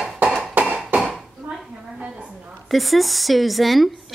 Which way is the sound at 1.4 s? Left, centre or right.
Right.